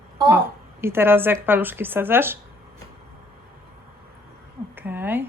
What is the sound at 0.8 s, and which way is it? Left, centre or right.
A woman's voice, centre.